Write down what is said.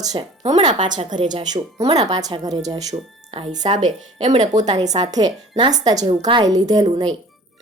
છે, હમણાં પાછા ઘરે જાશું, હમણાં પાછા ઘરે જાશું. આ હિસાબે એમણે પોતાની સાથે નાસ્તા જેવું કાંઈ લીધેલું નહીં.